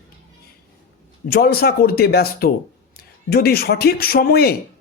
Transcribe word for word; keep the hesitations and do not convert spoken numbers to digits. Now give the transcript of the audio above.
জলসা করতে ব্যস্ত। যদি সঠিক সময়ে।